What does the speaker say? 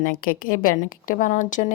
Cake. এই banana কেকটা বানানোর জন্য।